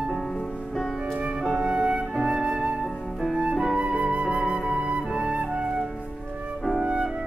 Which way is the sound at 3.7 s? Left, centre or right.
Right.